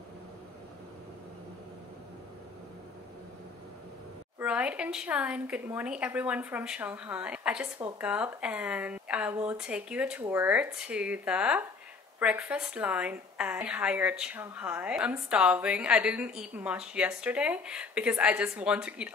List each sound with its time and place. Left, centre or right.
4.4 s speech: centre